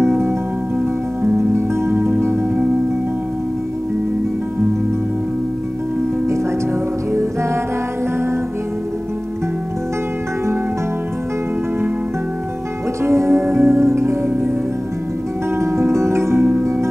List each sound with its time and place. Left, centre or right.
0.0 s music: right
1.5 s music: right
13.0 s music: right
15.6 s music: right